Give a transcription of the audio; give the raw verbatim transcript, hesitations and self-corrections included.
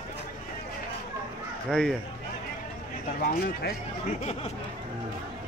सही है। करवाने थे।